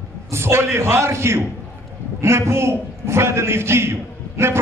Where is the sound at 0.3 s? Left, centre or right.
Right.